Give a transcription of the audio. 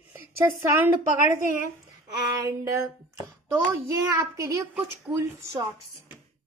अच्छा साउंड पकड़ते हैं। एंड तो ये है आपके लिए कुछ कूल शॉट्स।